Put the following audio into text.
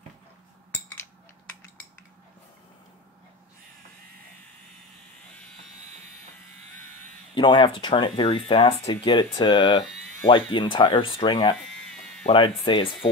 You don't have to turn it very fast to get it to light the entire string at what I'd say is full